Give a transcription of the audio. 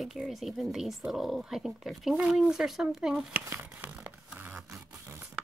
Figures, even these little, I think they're fingerlings or something.